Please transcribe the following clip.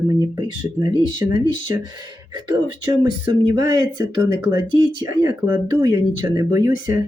Мені пишуть, навіщо, навіщо? Хто в чомусь сумнівається, то не кладіть, а я кладу, я нічого не боюся.